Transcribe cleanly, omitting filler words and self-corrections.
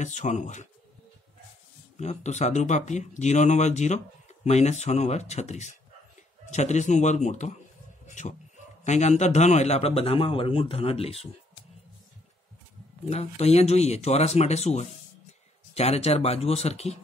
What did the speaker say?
છનો વર્ગ. તો સાદુરૂપ આપીએ. જીરોનો વર્ગ જીરો, માઇનસ છનો વર્ગ 36. 36નું વર્ગમૂળ તો 6, કારણ કે અંતર ધન હોય એટલે આપણે બધામાં વર્ગમૂળ ધન જ લઈશું. તો અહીંયા જોઈએ, ચોરસ માટે શું હોય? ચારે ચાર બાજુઓ સરખી.